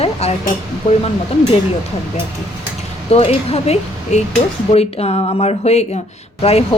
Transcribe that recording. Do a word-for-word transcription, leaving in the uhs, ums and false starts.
আর একটা পরিমাণ মতন গ্রেভিও থাকবে আর কি। তো এইভাবেই এই তো বড়ি আমার হয়ে প্রায়।